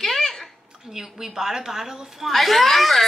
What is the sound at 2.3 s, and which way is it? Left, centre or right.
Speech, centre.